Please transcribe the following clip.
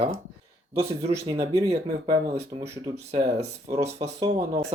Досить зручний набір, як ми впевнились, тому що тут все розфасовано.